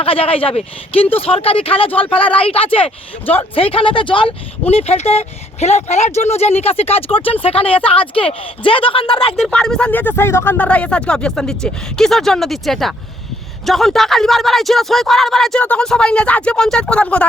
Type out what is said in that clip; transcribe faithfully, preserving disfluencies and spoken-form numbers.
ফাঁকা জায়গায় যাবে, কিন্তু সরকারি খালে জল ফেলার রাইট আছে। জল সেইখানেতে জল উনি ফেলতে ফেলে ফেলার জন্য যে নিকাশি কাজ করছেন, সেখানে এসে আজকে যে দোকানদাররা একদিন পারমিশন দিয়েছে সেই দোকানদাররা এসে আজকে অবজেকশন দিচ্ছে। কিসের জন্য দিচ্ছে এটা? যখন টাকা লিবার বেলায় ছিল, সই করার বেলায় ছিল, তখন সবাই নিয়েছে। আজকে পঞ্চায়েত প্রধান কোথায়?